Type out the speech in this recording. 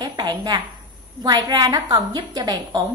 Các bạn nè. Ngoài ra nó còn giúp cho bạn ổn.